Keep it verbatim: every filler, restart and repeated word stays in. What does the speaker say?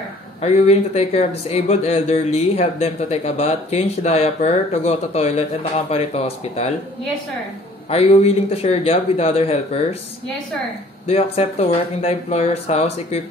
Are you willing to take care of disabled elderly, help them to take a bath, change diaper, to go to toilet, and accompany to hospital? Yes, sir. Are you willing to share job with other helpers? Yes, sir. Do you accept to work in the employer's house equipped